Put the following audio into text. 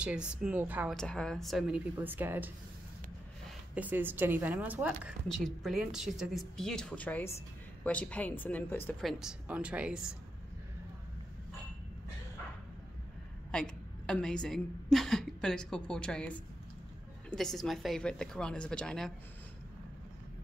Is more power to her. So many people are scared. This is Jenny Venema's work, and she's brilliant. She's done these beautiful trays where she paints and then puts the print on trays. Like, amazing political portraits. This is my favourite, the Quran is a Vagina.